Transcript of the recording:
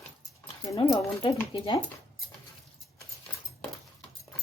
যেন লবণটা ঢুকে যায়।